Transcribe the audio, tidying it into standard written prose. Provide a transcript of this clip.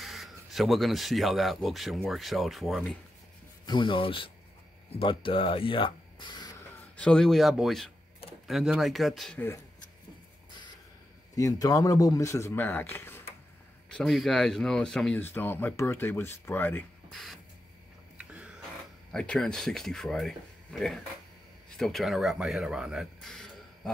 So we're going to see how that looks and works out for me. Who knows? But, yeah. So there we are, boys. And then I got the Indomitable Mrs. Mac. Some of you guys know, some of you don't. My birthday was Friday. I turned 60 Friday. Yeah. Still trying to wrap my head around that.